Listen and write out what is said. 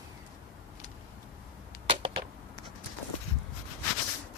(no speech)